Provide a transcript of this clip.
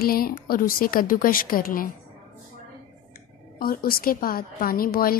लें और उसे कद्दूकश कर लें और उसके बाद पानी बॉईल।